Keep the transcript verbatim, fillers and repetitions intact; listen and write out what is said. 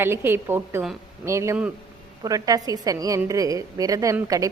சலுகை போட்டும், மேலும் புரட்டாசி சனி அன்று விரதம் கடை.